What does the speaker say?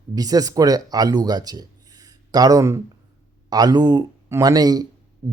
বিশেষ করে আলু গাছে। কারণ আলু মানেই।